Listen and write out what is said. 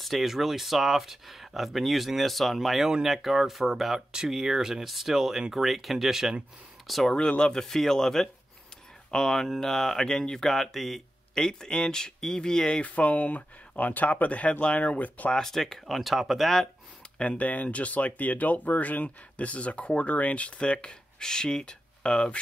Stays really soft. I've been using this on my own Neckguard for about 2 years and it's still in great condition. So I really love the feel of it. On again, you've got the 1/8 inch EVA foam on top of the headliner with plastic on top of that. And then just like the adult version, this is a 1/4 inch thick sheet of